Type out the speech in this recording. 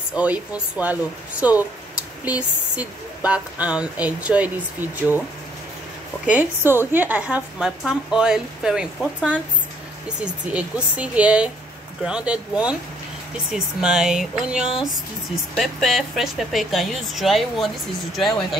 Or even swallow. So please sit back and enjoy this video. Okay, so here I have my palm oil, very important. This is the egusi here, grounded one. This is my onions, this is pepper, fresh pepper. You can use dry one. This is the dry one. You can